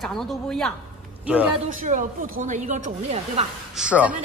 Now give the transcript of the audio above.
长得都不一样，应该都是不同的一个种类，对吧？是啊。咱们。